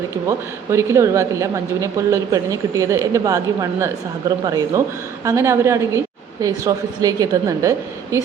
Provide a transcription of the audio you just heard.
ചോദിക്കുമ്പോൾ ഒരിക്കലും ഒഴിവാക്കില്ല, മഞ്ജുവിനെ പോലുള്ള ഒരു പെണ്ണിനെ കിട്ടിയത് എന്റെ ഭാഗ്യമാണെന്ന് സാഗറും പറയുന്നു. അങ്ങനെ അവരാണെങ്കിൽ രജിസ്റ്റർ ഓഫീസിലേക്ക് എത്തുന്നുണ്ട്. ഈ